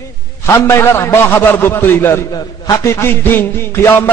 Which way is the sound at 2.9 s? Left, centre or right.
Left.